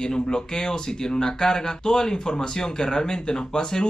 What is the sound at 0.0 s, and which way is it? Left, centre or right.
Speech, centre.